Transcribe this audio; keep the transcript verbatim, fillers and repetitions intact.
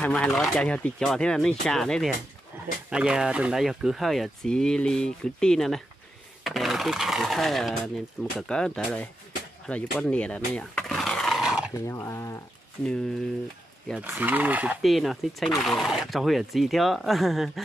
Mà lo cho cho thì cho thế là nên xả đấy thì bây giờ tuần đây giờ cứ hơi ở chỉ li cứ tin nè nè cái cứ hơi một cái cái tới rồi là giúp con nè là này ạ thì nhau à như giờ chỉ như cái tin nó thích xanh này cho hơi ở gì theo.